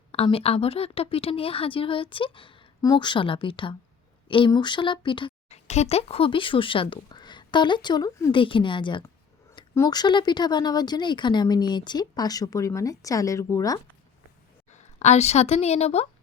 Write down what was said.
আমি আবারও একটা পিঠা নিয়ে হাজির হয়েছি, মুগশালা পিঠা। এই মুগশালা পিঠা খেতে খুবই সুস্বাদু। তাহলে চলুন দেখে নেওয়া যাক। মুগশালা পিঠা বানাবার জন্য এখানে আমি নিয়েছি 500 পরিমাণে চালের গুঁড়া, আর সাথে নিয়ে নেব।